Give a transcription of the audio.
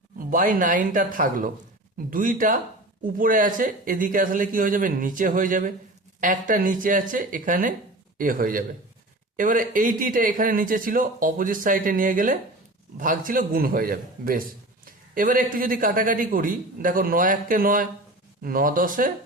By নাইনটা থাকলো, দুইটা উপরে আছে, এদিকে আসলে কি হয়ে যাবে? নিচে হয়ে যাবে। একটা নিচে আছে, এখানে এ হয়ে যাবে। এবারে এইটিটা এখানে নিচে ছিল, অপোজিট সাইডে নিয়ে গেলে ভাগ ছিল, গুণ হয়ে যাবে। বেশ, এবারে একটু যদি কাটাকাটি করি, দেখো, নয় এককে নয়, ন দশে।